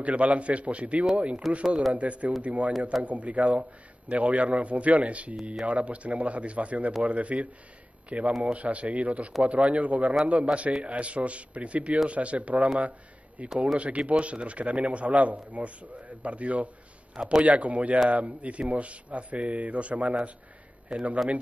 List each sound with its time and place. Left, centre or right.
0.0 s a man's voice: right
17.1 s a man's voice: centre
17.4 s a man's voice: right
20.9 s speech: right